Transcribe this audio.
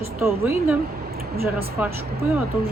Що вийде, вже раз фарш купила, то вже.